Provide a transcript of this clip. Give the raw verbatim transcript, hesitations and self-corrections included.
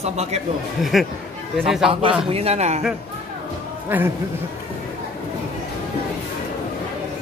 Sampah cap tuh. Ini sampah. Sampah Sembunyi sana.